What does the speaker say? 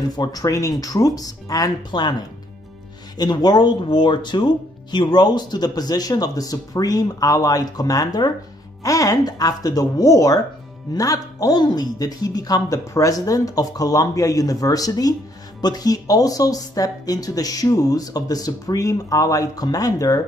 For training troops and planning. In World War II, he rose to the position of the Supreme Allied Commander, and after the war, not only did he become the president of Columbia University, but he also stepped into the shoes of the Supreme Allied Commander.